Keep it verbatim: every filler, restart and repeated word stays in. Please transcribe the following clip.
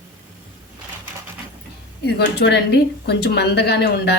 ఇది కూడా చూడండి, కొంచెం మందగానే ఉండాలి.